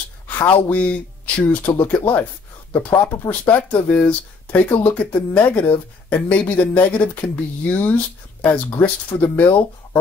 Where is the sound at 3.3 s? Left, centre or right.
Centre.